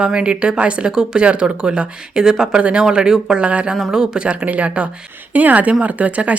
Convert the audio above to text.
വേണ്ടിയിട്ട് പായസത്തിലൊക്കെ ഉപ്പ് ചേർത്ത് കൊടുക്കുമല്ലോ. ഇത് പപ്പടത്തിന് ഓൾറെഡി ഉപ്പുള്ള കാരണം നമ്മൾ ഉപ്പ് ചേർക്കണില്ല കേട്ടോ. ഇനി ആദ്യം വറുത്ത് വെച്ച.